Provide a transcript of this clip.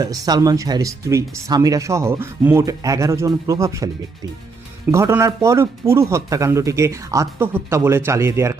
সালমান শাহের স্ত্রী সামিরা সহ মোট 11 জন প্রভাবশালী ব্যক্তি। ঘটনার পর পুরো হত্যাকাণ্ডটিকে আত্মহত্যা বলে চালিয়ে দেওয়ার।